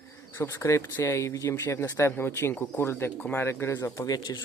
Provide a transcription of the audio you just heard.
Subskrypcję i widzimy się w następnym odcinku. Kurde, komary gryzą, powiedzcie.